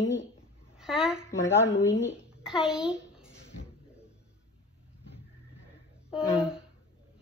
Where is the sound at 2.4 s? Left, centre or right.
Centre.